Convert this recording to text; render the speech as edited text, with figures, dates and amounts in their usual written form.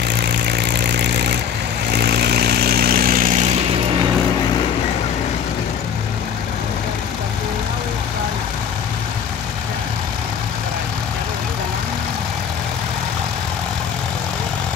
(no speech)